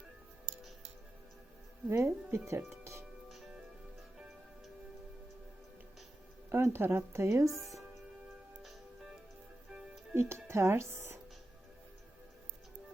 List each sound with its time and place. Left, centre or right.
1.9 s speech: right
3.2 s music: centre
6.5 s speech: right
9.7 s music: centre
10.2 s speech: right